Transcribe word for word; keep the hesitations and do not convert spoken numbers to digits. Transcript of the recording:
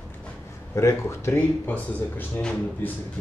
Rekoh tri, pa sa zakašnjenjem napisah.